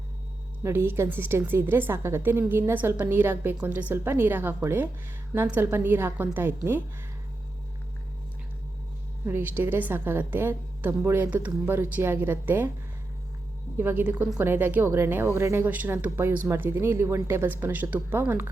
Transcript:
ನೋಡಿ, ಈ ಕನ್ಸಿಸ್ಟೆನ್ಸಿ ಇದ್ದರೆ ಸಾಕಾಗುತ್ತೆ. ನಿಮ್ಗೆ ಇನ್ನೂ ಸ್ವಲ್ಪ ನೀರು ಹಾಕಬೇಕು ಅಂದರೆ ಸ್ವಲ್ಪ ನೀರು ಹಾಕ್ಕೊಳ್ಳಿ. ನಾನು ಸ್ವಲ್ಪ ನೀರು ಹಾಕ್ಕೊತಾ ಇದ್ದೀನಿ. ನೋಡಿ, ಇಷ್ಟಿದ್ರೆ ಸಾಕಾಗತ್ತೆ. ತಂಬುಳಿ ಅಂತೂ ತುಂಬ ರುಚಿಯಾಗಿರುತ್ತೆ. ಇವಾಗ ಇದಕ್ಕೊಂದು ಕೊನೆಯದಾಗಿ ಒಗ್ಗರಣೆ. ಒಗ್ಗರಣೆಗೂ ಅಷ್ಟು ನಾನು ತುಪ್ಪ ಯೂಸ್ ಮಾಡ್ತಿದ್ದೀನಿ. ಇಲ್ಲಿ 1 ಟೇಬಲ್ ಸ್ಪೂನಷ್ಟು ತುಪ್ಪ, 1.